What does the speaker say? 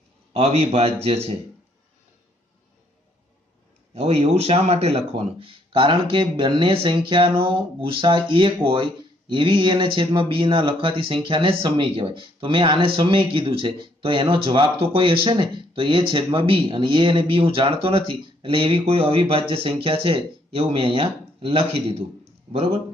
અવિભાજ્ય છે. હવે એવું શા માટે લખવાનું? કારણ કે બંને સંખ્યાનો ગુસા એક હોય એવી એ અને છેદમાં બી ના લખાતી સંખ્યાને જ સંમેય કહેવાય. તો મેં આને સંમેય કીધું છે, તો એનો જવાબ તો કોઈ હશે ને? તો એ છેદમાં બી, અને એ અને બી હું જાણતો નથી, એટલે એવી કોઈ અવિભાજ્ય સંખ્યા છે એવું મેં અહીંયા લખી દીધું, બરોબર?